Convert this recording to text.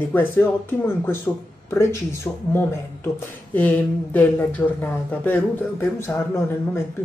Questo è ottimo in questo preciso momento della giornata, per usarlo nel momento.